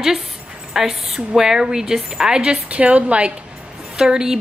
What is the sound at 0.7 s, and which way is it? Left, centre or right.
Speech, centre.